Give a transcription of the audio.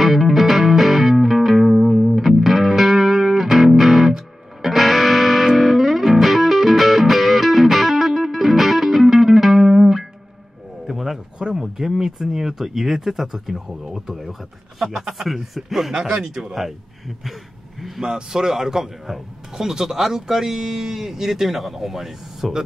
でもなんかこれも厳密に言うと入れてた時の方が音が良かった気がするんですよ。中にってこと？はい。まあそれはあるかもしれない。はい。今度ちょっとアルカリ入れてみなあかんな、ほんまに。そう。だ。